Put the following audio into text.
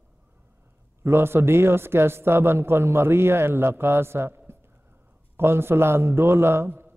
Los judíos que estaban con María en la casa, consolándola,